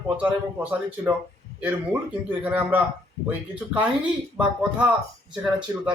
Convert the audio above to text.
প্রচার এবং প্রসারই ছিল এর মূল, কিন্তু এখানে আমরা ওই কিছু কাহিনী বা কথা সেখানে ছিল তার।